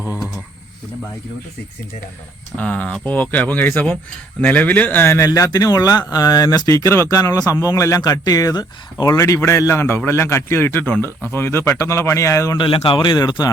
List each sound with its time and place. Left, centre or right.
2.6 s speech: centre; by 5.3 s left
5.3 s a man's voice: left
12.5 s speech: left